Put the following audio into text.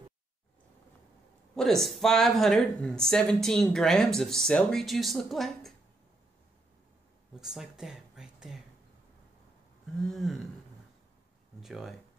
What does 517 grams of celery juice look like? Looks like that right there. Enjoy.